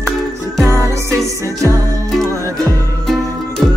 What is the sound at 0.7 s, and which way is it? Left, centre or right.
Music, right.